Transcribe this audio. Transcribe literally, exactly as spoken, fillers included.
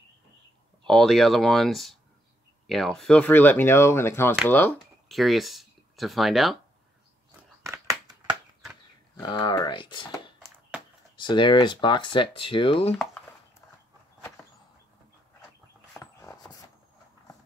All the other ones, you know, feel free to let me know in the comments below. Curious to find out. All right. So there is box set two.